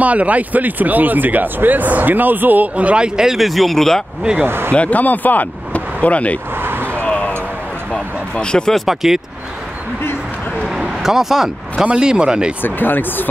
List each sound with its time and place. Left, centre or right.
0.0 s speech: right
2.7 s speech: right
3.2 s speech: centre
4.2 s speech: centre
4.5 s speech: right
4.7 s speech: left
6.6 s vehicle: right
7.0 s a sound: left
8.7 s speech: centre
10.6 s vehicle: centre
11.8 s speech: centre
12.6 s speech: left